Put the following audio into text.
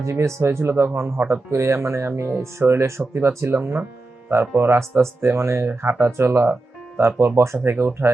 GBS হয়েছিল তখন হঠাৎ করে মানে আমি শরীরে শক্তি পাচ্ছিলাম না। তারপর আস্তে আস্তে মানে হাঁটা চলা, তারপর বসা থেকে ওঠা।